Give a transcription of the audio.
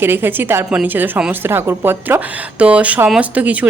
রেখেছি। তারপর নিচে তো সমস্ত ঠাকুরপত্র, তো সমস্ত কিছু।